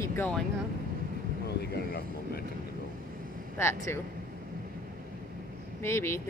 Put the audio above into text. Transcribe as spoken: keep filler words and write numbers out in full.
Keep going, huh? Well, they got enough momentum to go. That too. Maybe.